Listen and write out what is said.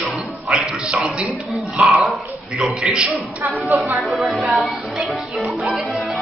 A little something to mark the occasion. Perhaps a bookmark would work well. Thank you.